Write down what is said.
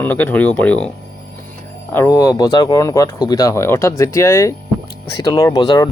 আপোনালোকে ধৰিব পাৰিব আৰু বজাৰকৰণ কৰাত সুবিধা হয়। অৰ্থাৎ যেতিয়াই চিতলৰ বজাৰৰ।